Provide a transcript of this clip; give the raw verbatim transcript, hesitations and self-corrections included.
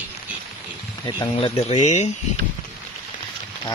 Ay tanglad dire.